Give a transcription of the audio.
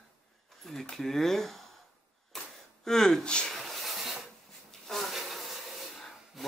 2, 3.